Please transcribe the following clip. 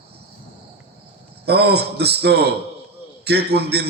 ও দোস্ত, কে কোন দিন।